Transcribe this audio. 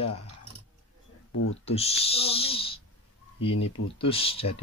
Ya, putus. Ini putus, jadi.